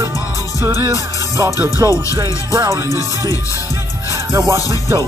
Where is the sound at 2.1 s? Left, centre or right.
Right.